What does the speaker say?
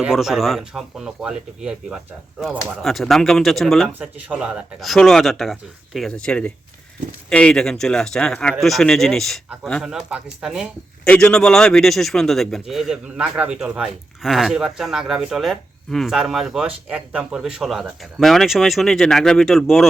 বড় সড়ো, হ্যাঁ। দেখেন, সম্পূর্ণ কোয়ালিটি ভিআইপি বাচ্চা। র বাবা র। আচ্ছা, দাম কেমন চাচ্ছেন বলেন? দাম চাচ্ছি 16,000 টাকা। 16,000 টাকা। ঠিক আছে, ছেড়ে দে। এই দেখেন চলে আসছে, হ্যাঁ, আকর্ষণীয় জিনিস। আকর্ষণীয় পাকিস্তানি। এই জন্য বলা হয় ভিডিও শেষ পর্যন্ত দেখবেন। যে এই যে নাগরা বিটল ভাই, খাসির বাচ্চা নাগরা বিটলের, 4 মাস বয়স, একদম পড়বে 16,000 টাকা। ভাই অনেক সময় শুনি যে নাগরা বিটল বড়।